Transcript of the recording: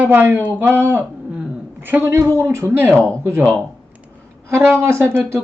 바이오가 최근 일봉으로 좋네요. 그죠? 하랑화살표도.